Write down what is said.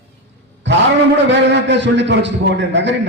காரணம் கூட வேற ஏதாவது சொல்லி தொலைச்சிட்டு போக வேண்டிய நகரின்.